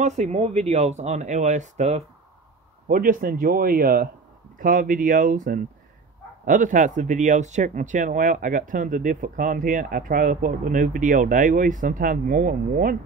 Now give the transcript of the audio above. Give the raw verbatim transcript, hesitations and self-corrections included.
Want to see more videos on L S stuff, or just enjoy uh, car videos and other types of videos, check my channel out. I got tons of different content. I try to upload a new video daily, sometimes more than one.